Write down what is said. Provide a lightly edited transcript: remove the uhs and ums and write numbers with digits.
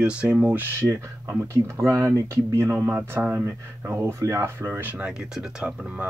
Same old shit. I'ma keep grinding, keep being on my time, and hopefully I flourish and I get to the top of the mountain.